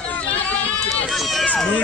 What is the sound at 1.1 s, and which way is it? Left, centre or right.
Run, centre.